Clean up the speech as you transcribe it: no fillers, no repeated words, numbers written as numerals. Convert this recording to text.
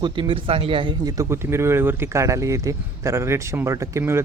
कोथिंबीर चांगली आहे, जिथं कोथिंबीर वेळेवरती काढायला येते तर रेट 100% मिळत.